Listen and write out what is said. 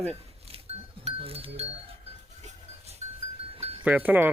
இப்போ எத்தனை?